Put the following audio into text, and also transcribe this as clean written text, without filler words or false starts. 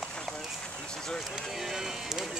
This is it.